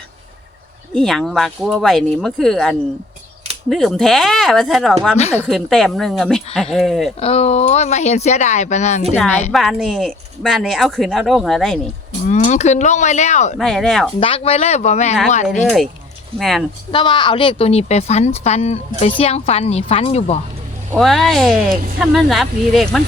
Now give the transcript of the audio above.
อีหยังว่ากูเอาไว้นี่มันคืออันลืมแท้ว่าซั่นดอกว่ามันก็ขึ้นแต้มหนึงอะแม่ โอ้ย มาเห็นเสียดายปานนั้น ที่ได้ ติแม่ บ้านนี้เอาขึ้นเอาลงแล้วได้นี่ ขึ้นลงไว้แล้ว ไม่แล้ว ดักไว้เลยบ่แม่ ดัก งวดนี้ ไปเลย แม่น แต่ว่าเอาเลขตัวนี้ไปฝัน ไปเสี่ยงฝันนี่ฝันอยู่บ่ โอ้ย คันมันหลับดีเลขมัน